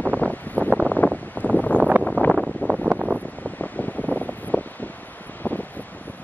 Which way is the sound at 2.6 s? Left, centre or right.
Right.